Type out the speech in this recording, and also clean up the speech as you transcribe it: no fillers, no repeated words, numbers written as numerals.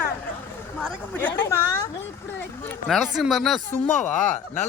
மறக்க முடியாதுமா. நரசிம்மர்னா சும்மாவா?